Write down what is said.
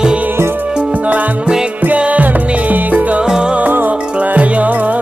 Lan megani kok.